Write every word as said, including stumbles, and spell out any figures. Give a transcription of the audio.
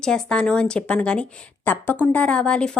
చేస్తాను అని చెప్పాను. కానీ తప్పకుండా రావాలి.